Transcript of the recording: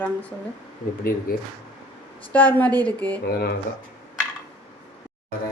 சொல்லு. எப்படி இருக்குது? ஸ்டார் மாதிரி இருக்கு. அதனால தான்.